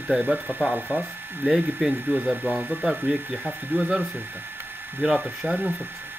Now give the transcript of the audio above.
تایبەت، قطاع الخاص، لە 1/5/2012 تاکو 1/7/2013، براتب شهري 900.